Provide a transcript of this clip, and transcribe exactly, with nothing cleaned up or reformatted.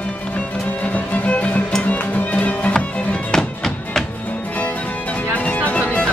Ja, dat staat dan niet.